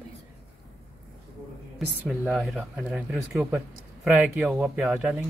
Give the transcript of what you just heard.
बिस्मिल्लाहिर्रहमानिर्रहीम। फिर उसके ऊपर फ्राई किया हुआ प्याज डालेंगे।